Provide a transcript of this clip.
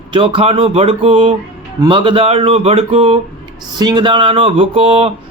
ચોખાનું ભડકું, મગદાળનું ભડકું, સિંગદાણાનો ભૂકો.